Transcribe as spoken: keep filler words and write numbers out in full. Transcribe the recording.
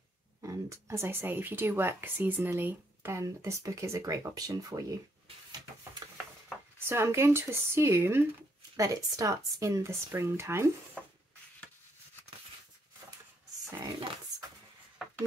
And as I say, if you do work seasonally, then this book is a great option for you. So I'm going to assume that it starts in the springtime. So let's